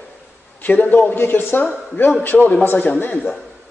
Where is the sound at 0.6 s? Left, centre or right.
Left.